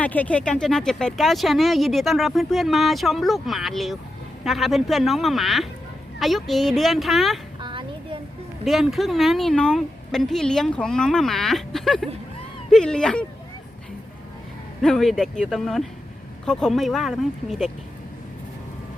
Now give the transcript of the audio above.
เคเคกาญจนา789 Channel ยินดีต้อนรับเพื่อนๆมาชมลูกหมาเร็วนะคะ เพื่อนๆน้องหมาหมา อายุกี่เดือนคะ อันนี้เดือนครึ่ง เดือนครึ่งนะนี่น้องเป็นพี่เลี้ยงของน้องหมาหมา พี่เลี้ยงแล้วมีเด็กอยู่ตรงนู้นเขาคงไม่ว่าแล้วมั้งมีเด็ก